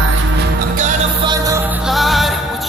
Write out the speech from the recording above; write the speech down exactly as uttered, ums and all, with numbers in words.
I'm gonna find the light.